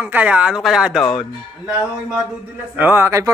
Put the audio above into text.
Kaya, ano kaya doon? Ang lamang yung madudulas eh. Oh, kay.